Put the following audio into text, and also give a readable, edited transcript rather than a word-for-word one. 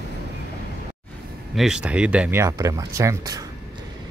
Ništa, idem ja prema centru.